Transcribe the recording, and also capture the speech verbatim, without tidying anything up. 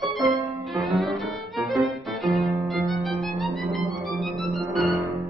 (no speech)